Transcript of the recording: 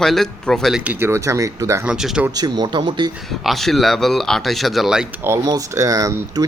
প্রোফাইলে কী কী রয়েছে আমি একটু দেখানোর চেষ্টা করছি। মোটামুটি 80 level, 28,000 like, almost.